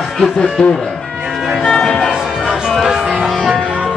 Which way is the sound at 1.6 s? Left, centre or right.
Centre.